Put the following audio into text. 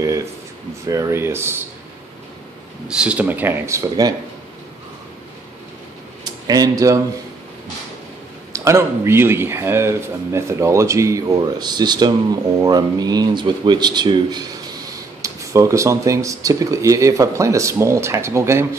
With various system mechanics for the game. And I don't really have a methodology or a system or a means with which to focus on things. Typically, if I planned a small tactical game,